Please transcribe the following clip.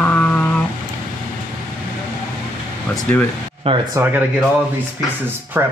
Let's do it. All right, so I gotta get all of these pieces prepped.